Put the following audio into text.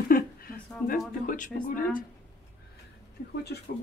На Да? Ты хочешь погулять? Ты хочешь погулять?